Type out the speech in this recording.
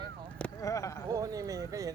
โอ้นี่มีก็เห็น